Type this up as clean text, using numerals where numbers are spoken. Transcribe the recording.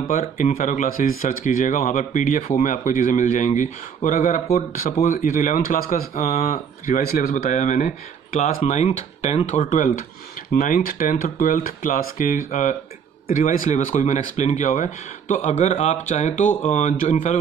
पर इन्फेरो classes search कीजिएगा, वहाँ पर PDF form में आपको चीज़ें मिल जाएंगी। और अगर आपको सपोज ये तो 11th class का रिवाइज सिलेबस बताया मैंने, class 9th, 10th और 12th, 9th, 10th और 12th class के रिवाइज सिलेबस को भी मैंने एक्सप्लेन किया हुआ है। तो अगर आप चाहें तो जो इन्फेरो